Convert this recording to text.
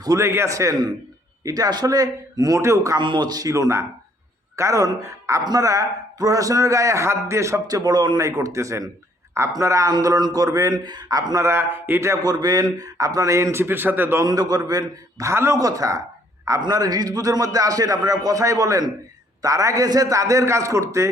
ভুলে গেছেন, এটা আসলে মোটেও কাম্য ছিল না। কারণ আপনারা প্রশাসনের গায়ে হাত দিয়ে সবচেয়ে বড় অন্যায় করতেছেন। আপনারা আন্দোলন করবেন, আপনারা এটা করবেন, আপনারা এনসিপির সাথে দ্বন্দ্ব করবেন, ভালো কথা। আপনারা রিজবুজের মধ্যে আসেন, আপনারা কথাই বলেন। তারা গেছে তাদের কাজ করতে।